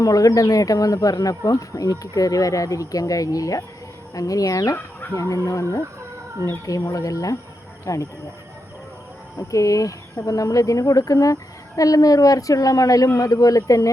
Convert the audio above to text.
മുളകുണ്ടെന്ന് ഏട്ടൻ വന്ന് പറഞ്ഞപ്പം എനിക്ക് കയറി വരാതിരിക്കാൻ കഴിഞ്ഞില്ല. അങ്ങനെയാണ് ഞാനിന്ന് വന്ന് നിങ്ങൾക്ക് ഈ മുളകെല്ലാം കാണിക്കുന്നത്. ഓക്കെ, അപ്പം നമ്മളിതിന് കൊടുക്കുന്ന നല്ല നീർവാർച്ചയുള്ള മണലും അതുപോലെ തന്നെ.